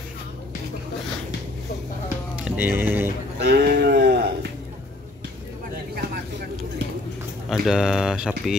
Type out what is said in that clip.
Ini ada sapi.